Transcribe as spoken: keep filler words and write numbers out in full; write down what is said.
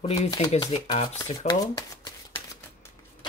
What do you think is the obstacle?